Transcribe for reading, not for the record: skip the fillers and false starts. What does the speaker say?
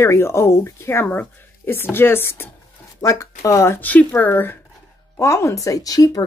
Very old camera. It's just like a cheaper, well, I wouldn't say cheaper.